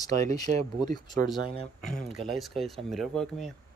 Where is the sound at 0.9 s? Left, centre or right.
Centre.